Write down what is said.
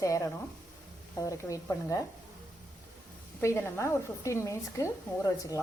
சேரணும். அது வரைக்கும் வெயிட் பண்ணுங்கள். இப்போ இதை நம்ம ஒரு 15 மினிட்ஸ்க்கு ஊற வச்சுக்கலாம்.